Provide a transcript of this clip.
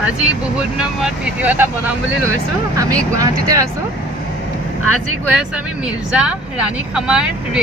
আজি বহুত দিনৰ মূৰত ভিডিঅ' এটা বনাম বুলি লৈছোঁ। আমি গুৱাহাটীতে আছোঁ। আজি গৈ আছোঁ আমি মিৰ্জা ৰাণী খামাৰ।